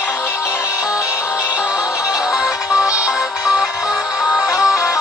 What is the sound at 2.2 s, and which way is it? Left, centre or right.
Music, centre.